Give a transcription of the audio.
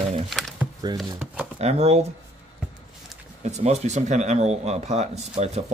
Brand new. Brand new. Emerald. It must be some kind of emerald pot. It's by Tefal.